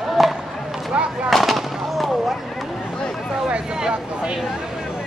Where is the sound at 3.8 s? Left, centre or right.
Right.